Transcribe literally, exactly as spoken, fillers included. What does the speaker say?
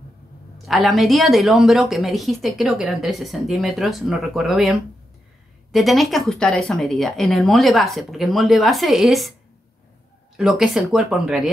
A la medida del hombro que me dijiste, creo que eran trece centímetros, no recuerdo bien. Te tenés que ajustar a esa medida en el molde base, porque el molde base es lo que es el cuerpo en realidad.